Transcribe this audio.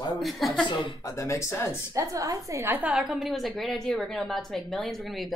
Why would I'm so that makes sense. That's what I'm saying. I thought our company was a great idea. We're about to make millions. We're going to be